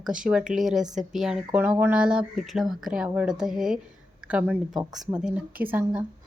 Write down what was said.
कशी वाटली रेसिपी आणि कोणाकोणाला पिठलं भाकरी आवडतं हे कमेंट बॉक्समध्ये नक्की सांगा.